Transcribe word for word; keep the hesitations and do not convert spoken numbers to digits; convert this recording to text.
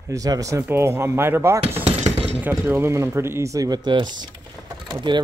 I just have a simple miter box. You can cut through aluminum pretty easily with this. I'll get